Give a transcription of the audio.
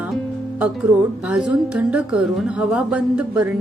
अक्रोड भाजून थंड करून हवाबंद बरणी.